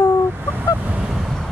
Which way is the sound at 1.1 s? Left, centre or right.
Centre.